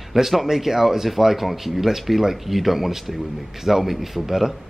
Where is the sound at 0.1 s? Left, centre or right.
Centre.